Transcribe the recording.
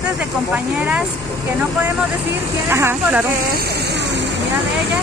De compañeras que no podemos decir quiénes son porque es su intimidad de ellas.